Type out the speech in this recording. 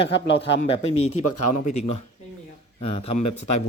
ครับเราทำแบบไม่มีที่พักเท้าน้องพี่ติ๊กเนาะ ไม่มีครับ ทำแบบสไตล์